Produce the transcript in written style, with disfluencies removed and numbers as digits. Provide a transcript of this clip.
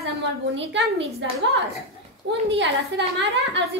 Molt bonica enmig del bosc. Un dia la seva mare els hi